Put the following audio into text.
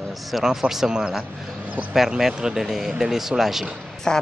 Ce renforcement-là pour permettre de les soulager. Ça.